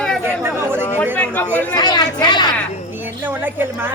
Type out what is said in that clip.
என்னம்மா உதவி வேணும் உனக்கு? நீ என்ன ஒண்ணா கேளுமா.